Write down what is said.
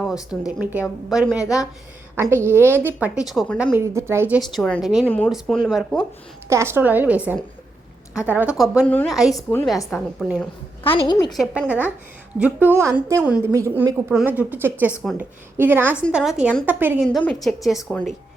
వస్తుంది. మీకు ఎవ్వరి మీద అంటే ఏది పట్టించుకోకుండా మీరు ఇది ట్రై చేసి చూడండి. నేను 3 స్పూన్ల వరకు క్యాస్ట్రోల్ ఆయిల్ వేసాను. ఆ తర్వాత కొబ్బరి నూనె 5 స్పూన్లు వేస్తాను ఇప్పుడు నేను. కానీ మీకు చెప్పాను కదా, జుట్టు అంతే ఉంది. మీకు ఇప్పుడున్న జుట్టు చెక్ చేసుకోండి. ఇది రాసిన తర్వాత ఎంత పెరిగిందో మీరు చెక్ చేసుకోండి.